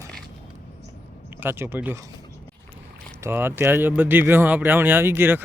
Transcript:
કાચું પડ્યું. તો અત્યારે બધી ભેહું આપણે આવણી આવી ગઈ.